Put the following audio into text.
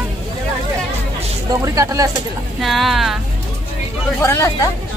डोंगरी काटायला असतं तिला. हा. भरायला असता.